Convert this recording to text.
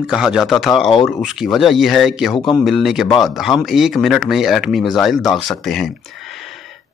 कहा जाता था और उसकी वजह यह है कि हुक्म मिलने के बाद हम एक मिनट में एटमी मिसाइल दाग सकते हैं।